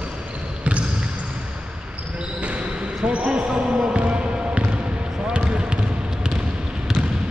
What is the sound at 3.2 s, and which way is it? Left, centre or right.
Basketball bounce, right.